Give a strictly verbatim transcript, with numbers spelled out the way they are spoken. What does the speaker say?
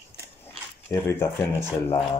Irritaciones en la